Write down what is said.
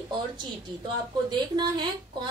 और चींटी। तो आपको देखना है कौन।